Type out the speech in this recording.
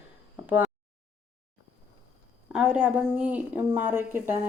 അപ്പോൾ ആ ഒരു അഭംഗി മാറി കിട്ടാനായിട്ട്.